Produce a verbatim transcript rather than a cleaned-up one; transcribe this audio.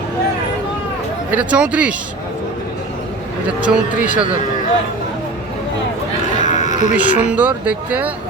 এটা চৌত্রিশ, এটা চৌত্রিশ হাজার। খুবই সুন্দর দেখতে।